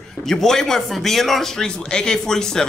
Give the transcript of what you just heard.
Your boy went from being on the streets with AK-47.